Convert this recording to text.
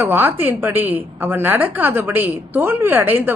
வார்த்தையின்படி அவன் நடக்காதபடி தோல்வி அடைந்த.